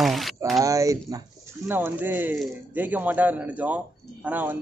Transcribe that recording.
ரைட்ண்ணா. இன்னும் வந்து ஜெயிக்க மாட்டாருன்னு நினச்சோம். ஆனால் வந்து.